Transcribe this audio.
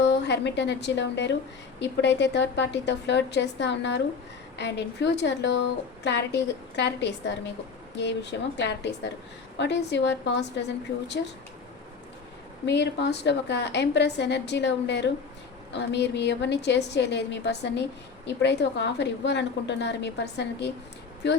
Hermit ఎనర్జీలో ఉండారు. ఇప్పుడైతే థర్డ్ పార్టీతో ఫ్లర్ట్ చేస్తూ ఉన్నారు. అండ్ ఇన్ ఫ్యూచర్లో క్లారిటీ ఇస్తారు మీకు. ఏ విషయమో క్లారిటీ ఇస్తారు. What is your past, present, future? మీరు పాస్ట్లో ఒక ఎంప్రెస్ ఎనర్జీలో ఉండారు. మీరు మీ ఎవరిని చేసి చేయలేదు మీ పర్సన్ని. ఇప్పుడైతే ఒక ఆఫర్ ఇవ్వాలనుకుంటున్నారు మీ పర్సన్కి. ఫ్యూచర్.